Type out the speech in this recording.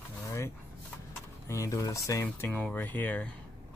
Alright, and you do the same thing over here.